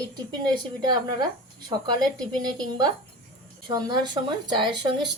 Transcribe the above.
এই টিফিন রেসিপিটা আপনারা সকালের টিফিনে কিংবা সন্ধ্যার সময় চায়ের সঙ্গে।